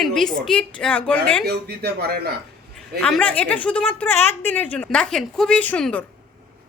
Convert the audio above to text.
Biscuit golden. কেউ দিতে পারে না। আমরা এটা শুধুমাত্র একদিনের জন্য। দেখেন খুবই সুন্দর।